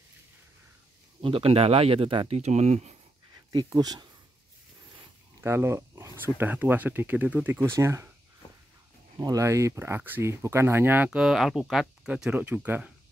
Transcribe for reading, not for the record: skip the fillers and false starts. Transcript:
Untuk kendala yaitu tadi cuman tikus. Kalau sudah tua sedikit itu tikusnya mulai beraksi. Bukan hanya ke alpukat, ke jeruk juga.